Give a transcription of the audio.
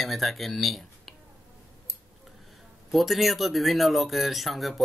থেমে থাকেননি। প্রতিনিয়ত বিভিন্ন লোকের সঙ্গে।